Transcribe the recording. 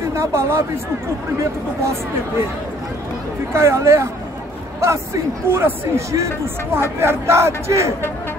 Inabaláveis no cumprimento do vosso dever. Ficai alerta, a cintura cingidos com a verdade.